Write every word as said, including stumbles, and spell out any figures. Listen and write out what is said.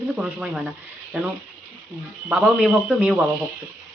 কিন্তু কোনো সময় হয় না। কেন বাবাও মেয়ে ভক্ত, মেয়েও বাবা ভক্ত।